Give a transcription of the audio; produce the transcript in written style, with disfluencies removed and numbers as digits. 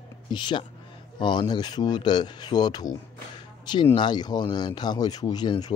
一下哦，那个书的缩图进来以后呢，它会出现说。